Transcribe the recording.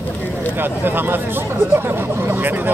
Κάτι δεν θα μάθεις. Γιατί δεν